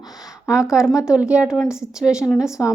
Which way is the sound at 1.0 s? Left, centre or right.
Centre.